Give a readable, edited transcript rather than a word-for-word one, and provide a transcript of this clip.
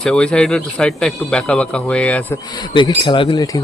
ওই সাইডটা একটু ব্যাকা বাঁকা হয়ে গেছে, দেখি ঠেলা দিলে ঠিক।